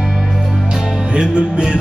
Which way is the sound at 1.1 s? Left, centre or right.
Centre.